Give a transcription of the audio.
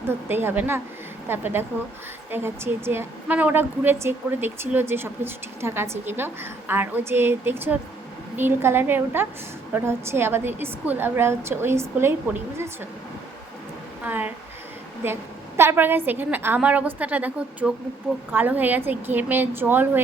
ধরতেই হবে না। তারপর দেখো দেখাচ্ছি যে মানে ওরা ঘুরে চেক করে দেখছিলো যে সব কিছু ঠিকঠাক আছে কি না। আর ওই যে দেখছো নীল কালারের ওটা ওটা হচ্ছে আমাদের স্কুল, আমরা হচ্ছে ওই স্কুলেই পড়ি, বুঝেছো। আর দেখ তারপর গাইস এখানে আমার অবস্থাটা দেখো, চোখ মুখ পুরো কালো হয়ে গেছে, ঘেমে জল হয়ে।